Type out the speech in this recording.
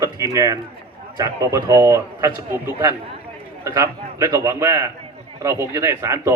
ทีมงานจากปปททัศภูมิทุกท่าน นะครับ และก็หวังว่า เราคงจะได้สารต่อ